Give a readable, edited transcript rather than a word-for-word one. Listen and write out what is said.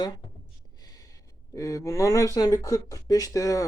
Bunların hepsine bir 40-45 TL.